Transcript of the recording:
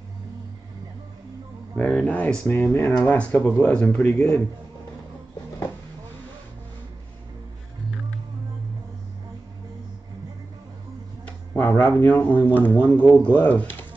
Very nice, man. Man, our last couple gloves have been pretty good. Wow, Robinson only won one gold glove.